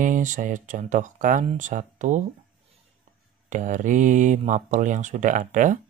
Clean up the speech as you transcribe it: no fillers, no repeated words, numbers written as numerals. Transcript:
Saya contohkan satu dari mapel yang sudah ada.